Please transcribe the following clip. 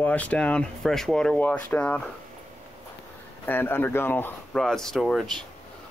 Wash down, fresh water wash down, and undergunnel rod storage.